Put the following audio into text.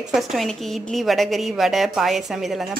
பிரேக்ஃபாஸ்ட்டும் இன்றைக்கி இட்லி, வடகரி, வடை, பாயசம் இதெல்லாம் தான்.